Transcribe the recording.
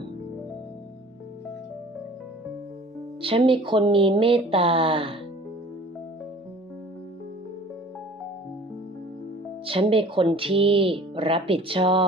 ฉันเป็นคนมีเมตตา ฉันเป็นคนที่รับผิดชอ